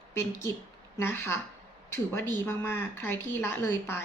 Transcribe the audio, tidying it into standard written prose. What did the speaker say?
เป็นกิจนะคะ ถือว่าดีมากๆ ใครที่ละเลยไป